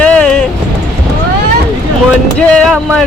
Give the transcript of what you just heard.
মন যে আমার।